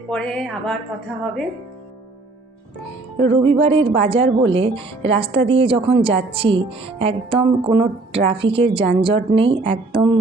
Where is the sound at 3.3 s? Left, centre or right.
Centre.